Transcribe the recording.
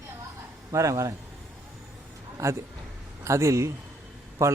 வரேன் வரேன். அதில்.